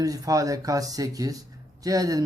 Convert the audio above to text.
İfade kaç? 8. C dediğimiz.